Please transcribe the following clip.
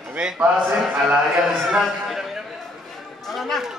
Pasen al área de snack.